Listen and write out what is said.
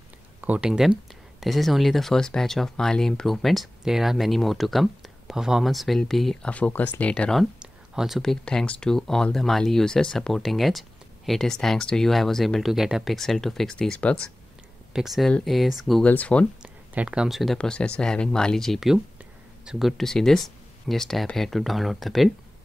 Quoting them, this is only the first batch of Mali improvements. There are many more to come. Performance will be a focus later on. Also big thanks to all the Mali users supporting Edge. It is thanks to you I was able to get a Pixel to fix these bugs. Pixel is Google's phone that comes with a processor having Mali GPU. So good to see this. Just tap here to download the build.